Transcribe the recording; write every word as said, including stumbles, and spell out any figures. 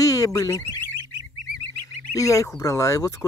Были. И я их убрала. И вот сколько.